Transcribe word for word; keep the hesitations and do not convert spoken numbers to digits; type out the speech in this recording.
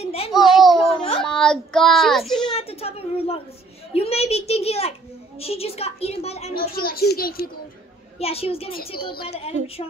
And then Oh my god. She was screaming at the top of her lungs. You may be thinking like she just got eaten by the animatronics. No, she got, she was getting tickled. Yeah, she was getting tickled by the animatronics.